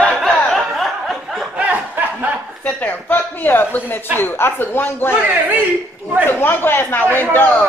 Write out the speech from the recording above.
Sit there and fuck me up looking at you. I took one glance. Look at me. I took one glance and I went dumb.